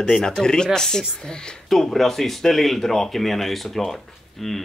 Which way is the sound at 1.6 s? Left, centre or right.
Centre.